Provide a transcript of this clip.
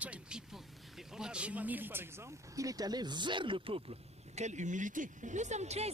To the people. What humility. Il est allé vers le peuple. Quelle humilité. Nous sommes très